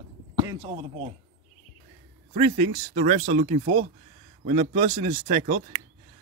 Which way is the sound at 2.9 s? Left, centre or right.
Right.